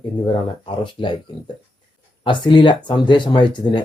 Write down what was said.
എന്നിവരാണ് അറസ്റ്റിലായിരിക്കുന്നത്. അശ്ലീല സന്ദേശമയച്ചതിന്